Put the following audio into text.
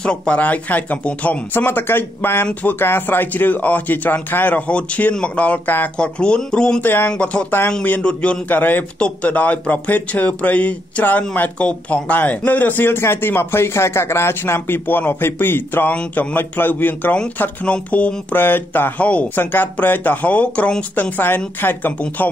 ស្រុកបារាយ ខេត្តកំពង់ធំ។ សមត្ថកិច្ចបានធ្វើការស្រាវជ្រាវអស់ជាច្រើនខែ រហូតឈានមកដល់ការឃាត់ខ្លួន រួមទាំងវត្ថុតាងមានរថយន្តការ៉េផ្ទុកទៅដោយប្រភេទឈើព្រៃច្រើនម៉ែត្រគូបផងដែរ។ នៅរសៀលថ្ងៃទី20 ខែកក្កដា ឆ្នាំ2022 ត្រង់ចំណុចផ្លូវវាងក្រុង ស្ថិតក្នុងភូមិព្រែកតាហូ សង្កាត់ព្រែកតាហូ ក្រុងស្ទឹងសែន ខេត្តកំពង់ធំ។